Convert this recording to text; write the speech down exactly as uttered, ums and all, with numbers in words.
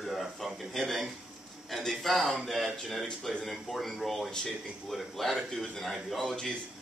Uh, Funk and Hibbing, and they found that genetics plays an important role in shaping political attitudes and ideologies.